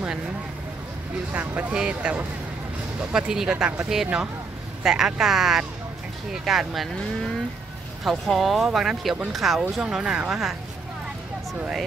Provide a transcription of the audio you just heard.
เหมือน อยู่ต่างประเทศแต่ว่า ก็ที่นี่ก็ต่างประเทศเนาะแต่อากาศโอเคอากาศเหมือน เขาค้อวังน้ำเขียวบนเขาช่วงหนาวๆอะค่ะ สวย